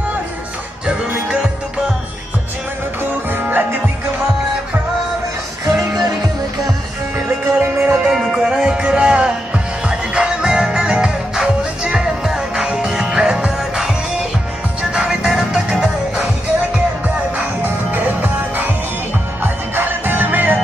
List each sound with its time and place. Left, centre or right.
3.0 s music: right
7.5 s music: right
8.1 s music: centre
17.9 s music: right
19.4 s music: right